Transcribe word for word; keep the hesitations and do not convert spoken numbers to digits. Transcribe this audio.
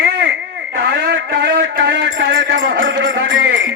टाळ्या, टाळ्या, टाळ्या, टाळ्या त्या महारुद्रासाठी.